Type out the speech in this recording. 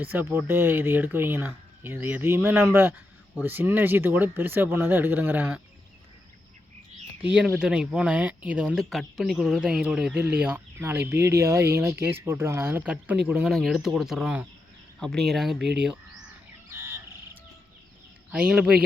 பெருசாக போட்டு இது எடுக்க வைங்கண்ணா. இது எதையுமே நம்ம ஒரு சின்ன விஷயத்தை கூட பெருசாக பண்ணால் தான் எடுக்கிறேங்கிறாங்க. தீயணைப்பு துணைக்கு போனேன். இதை வந்து கட் பண்ணி கொடுக்குறது எங்களோட இது இல்லையா, நாளைக்கு பிடிஓ இவங்களாம் கேஸ் போட்டுருவாங்க, அதனால் கட் பண்ணி கொடுங்க, நாங்கள் எடுத்து கொடுத்துட்றோம் அப்படிங்கிறாங்க பிடிஓ. அவங்கள போய்.